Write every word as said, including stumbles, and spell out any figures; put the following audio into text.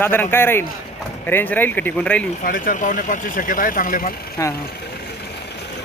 साधारण काय राहील रेंज? राहील का टिकून राहील? साडेचार पावणे पाचची शक्यता आहे चांगले माल. हां हां.